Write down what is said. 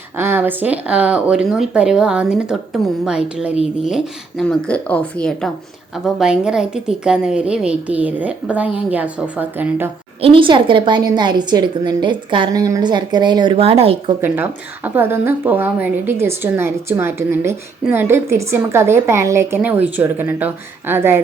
പക്ഷേ ഒരു നൂൽ പരുവം ആവുന്നതിന് തൊട്ട് മുമ്പായിട്ടുള്ള രീതിയിൽ നമുക്ക് ഓഫ് ചെയ്യാം കേട്ടോ. അപ്പോൾ ഭയങ്കരമായിട്ട് തിക്കാന്നവരെ വെയിറ്റ് ചെയ്യരുത്. അപ്പോൾ അതാ ഞാൻ ഗ്യാസ് ഓഫ് ആക്കുകയാണ് കേട്ടോ. ഇനി ശർക്കരപ്പാനി ഒന്ന് അരിച്ചെടുക്കുന്നുണ്ട്. കാരണം നമ്മുടെ ശർക്കരയിൽ ഒരുപാട് അയക്കൊക്കെ ഉണ്ടാവും. അപ്പോൾ അതൊന്ന് പോകാൻ വേണ്ടിയിട്ട് ജസ്റ്റ് ഒന്ന് അരിച്ച് മാറ്റുന്നുണ്ട്. എന്നിട്ട് തിരിച്ച് നമുക്ക് അതേ പാനിലേക്ക് തന്നെ ഒഴിച്ചു കൊടുക്കണം കേട്ടോ. അതായത്.